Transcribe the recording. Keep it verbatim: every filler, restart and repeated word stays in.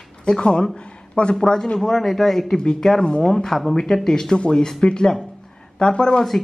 এখন বলছে প্রয়োজনীয় উপকরণ, এটা একটি বিকার, মোম, thermometer, test tube ও স্পিরিট ল্যাম্প। তারপরে বলছি।